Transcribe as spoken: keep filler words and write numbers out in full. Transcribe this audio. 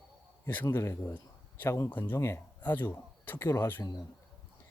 여성들의 그 자궁 근종에 아주 특효를 할 수 있는.